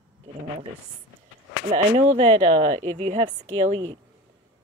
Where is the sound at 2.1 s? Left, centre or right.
Right.